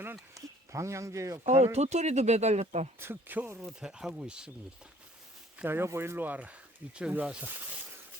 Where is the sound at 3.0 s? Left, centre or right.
Right.